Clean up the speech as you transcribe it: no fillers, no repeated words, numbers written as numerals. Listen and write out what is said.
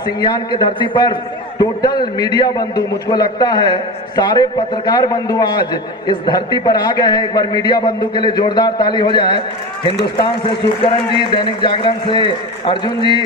सिंगियान की धरती पर टोटल मीडिया बंधु, मुझको लगता है सारे पत्रकार बंधु आज इस धरती पर आ गए हैं। एक बार मीडिया बंधु के लिए जोरदार ताली हो जाए। हिंदुस्तान से शुभकरण जी, दैनिक जागरण से अर्जुन जी,